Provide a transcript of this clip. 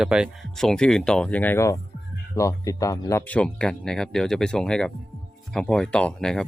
จะไปส่งที่อื่นต่อยังไงก็ รอติดตามรับชมกันนะครับ เดี๋ยวจะไปส่งให้กับ พังพลอยต่อนะครับ